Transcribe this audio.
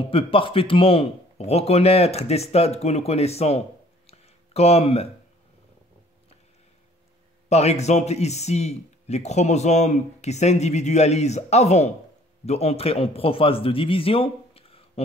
On peut parfaitement reconnaître des stades que nous connaissons, comme par exemple ici les chromosomes qui s'individualisent avant d'entrer en prophase de division. On